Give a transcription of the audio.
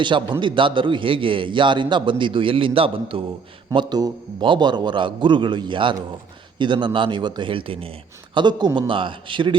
ಬಂದಿದ್ದಾದರೂ ಹೇಗೆ, ಯಾರಿಂದ ಬಂದಿದ್ದು, ಎಲ್ಲಿಂದ ಬಂತು ಮತ್ತು ಬಾಬಾರವರ ಗುರುಗಳು ಯಾರು, ಇದನ್ನು ನಾನು ಇವತ್ತು ಹೇಳ್ತೀನಿ. ಅದಕ್ಕೂ ಮುನ್ನ ಶಿರಡಿ.